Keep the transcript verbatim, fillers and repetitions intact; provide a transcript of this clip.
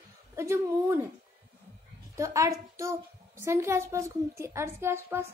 और जो मून है, तो अर्थ तो सन के आसपास घूमती है, अर्थ के आसपास।